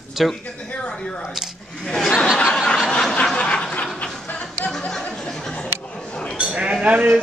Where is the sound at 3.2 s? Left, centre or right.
Left.